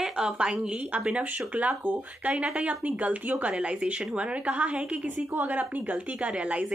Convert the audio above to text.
Finally Abhinav Shukla को कहीं ना कहीं अपनी गलतियों का रियलाइजेशन हुआ। उन्होंने कहा है कि किसी को अगर अपनी गलती का रियलाइजेशन